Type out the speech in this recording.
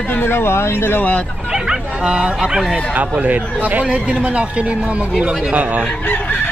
Yung dalawa, apple head. Apple head. Apple head din naman actually yung mga magulang nila. Oo.